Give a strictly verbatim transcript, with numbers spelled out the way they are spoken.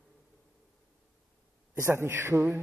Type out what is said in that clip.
Ist das nicht schön?